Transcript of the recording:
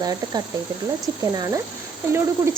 Cut ചെയ്തിട്ടുള്ള ചിക്കനാണ്. എല്ലോട് കൂടി.